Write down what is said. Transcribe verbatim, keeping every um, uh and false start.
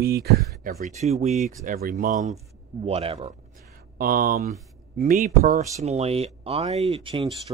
Week, every two weeks, every month, whatever. Um, me personally, I change